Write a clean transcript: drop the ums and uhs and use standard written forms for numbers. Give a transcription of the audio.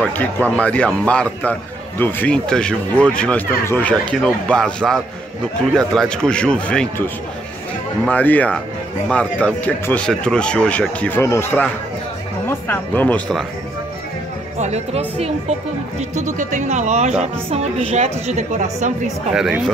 Aqui com a Maria Marta do Vintage World. Nós estamos hoje aqui no Bazar do Clube Atlético Juventus. Maria Marta, o que é que você trouxe hoje aqui? Vamos mostrar? Vamos mostrar. Vamos mostrar. Olha, eu trouxe um pouco de tudo que eu tenho na loja, que são objetos de decoração principalmente. Peraí,